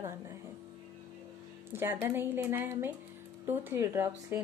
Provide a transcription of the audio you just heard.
लगाना है, ज़्यादा नहीं लेना है हमें, 2-3 ड्रॉप्स लेना।